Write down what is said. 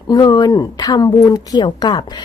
เงินทำบุญเกี่ยวกับ